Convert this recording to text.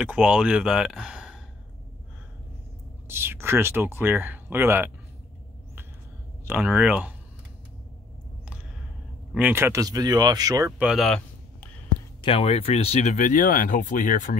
The quality of that, it's crystal clear. Look at that. It's unreal. I'm gonna cut this video off short, but can't wait for you to see the video and hopefully hear from